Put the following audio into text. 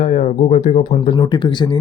Google पे किंवा PhonePe notification येईल.